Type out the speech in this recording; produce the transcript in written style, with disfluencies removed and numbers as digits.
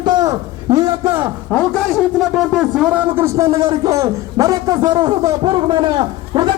ఈ యొక్క అవకాశం ఇచ్చినటువంటి శివరామకృష్ణ గారికి మరొక్కసారి హృదయపూర్వకమైన.